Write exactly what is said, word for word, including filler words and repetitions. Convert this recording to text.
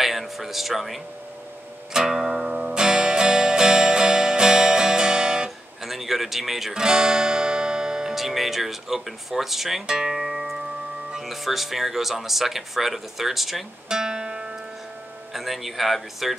End for the strumming. And then you go to D major. And D major is open fourth string. And the first finger goes on the second fret of the third string. And then you have your third